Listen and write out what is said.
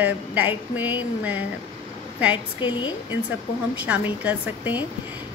Diet में fats के लिए इन सबको हम शामिल कर सकते हैं।